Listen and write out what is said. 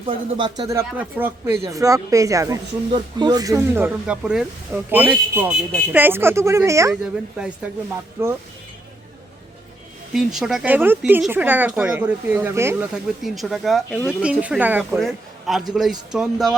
এরপর কিন্তু বাচ্চাদের আপনারা ফ্রক পেয়ে যাবেন। ফ্রক পেয়ে যাবেন। খুব সুন্দর পিওর গেঞ্জি কটন কাপড়ের অনেক ফ্রক, এই দেখেন। প্রাইস কত করে ভাইয়া? পেয়ে যাবেন, প্রাইস থাকবে মাত্র 300 টাকা। এগুলো 300 টাকা করে পেয়ে যাবেন। এগুলো থাকবে 300 টাকা। এগুলো 300 টাকা করে। আর যেগুলো স্টোন দেওয়া।